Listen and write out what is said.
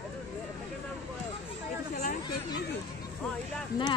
ନାଇଁ।